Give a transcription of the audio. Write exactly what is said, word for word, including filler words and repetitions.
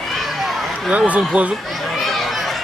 That was unpleasant.